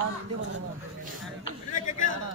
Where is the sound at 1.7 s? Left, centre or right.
Left.